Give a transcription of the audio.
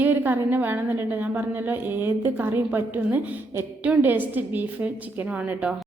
ഈ ഒരു കറിനെ വേണമെന്നുണ്ട്. ഞാൻ പറഞ്ഞല്ലോ ഏത് കറിയും പറ്റുമെന്ന്. ഏറ്റവും ടേസ്റ്റ് ബീഫ് ചിക്കനുമാണ് കേട്ടോ.